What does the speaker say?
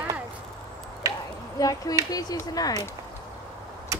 Dad, can we please use a knife?